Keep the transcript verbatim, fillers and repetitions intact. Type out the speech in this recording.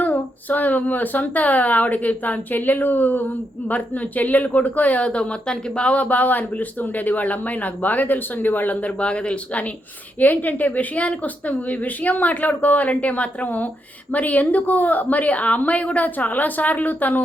So సొంత ఆవిడకి తన చెల్లెలు భర్త, చెల్లెలు కొడుకో ఏదో మొత్తానికి బావా బావా అని పిలుస్తూ ఉండేది వాళ్ళ అమ్మాయి. నాకు బాగా తెలుసు అండి, వాళ్ళందరూ బాగా తెలుసు. కానీ ఏంటంటే విషయానికి వస్తే, విషయం మాట్లాడుకోవాలంటే మాత్రం మరి ఎందుకు మరి ఆ అమ్మాయి కూడా చాలాసార్లు తను.